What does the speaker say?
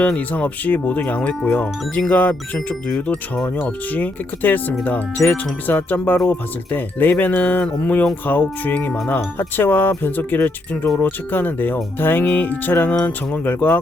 이상 없이 모두 양호했고요. 엔진과 미션 쪽 누유도 전혀 없이 깨끗했습니다. 제 정비사 짬바로 봤을 때 레이밴은 업무용 가혹 주행이 많아 하체와 변속기를 집중적으로 체크하는데요. 다행히 이 차량은 점검 결과